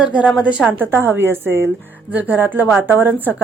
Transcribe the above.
जर घरामध्ये शांतता हवी असेल, जर घरातलं वातावरण सकाळ